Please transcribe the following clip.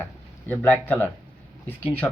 এই যে black colour, screenshot.